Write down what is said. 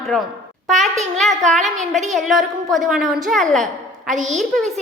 பார்த்தீங்களா, காலம் என்பது எல்லோருக்கும் பொதுவான ஒன்று அல்ல. அது ஈர்ப்பு விசை.